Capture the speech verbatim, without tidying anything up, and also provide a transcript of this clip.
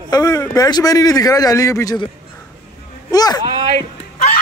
अब बैट्समैन ही नहीं दिख रहा जाली के पीछे तो।